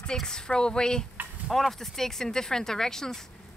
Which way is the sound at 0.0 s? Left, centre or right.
Centre.